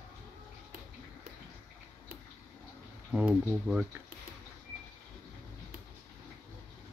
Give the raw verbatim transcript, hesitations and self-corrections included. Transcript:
I'll go back.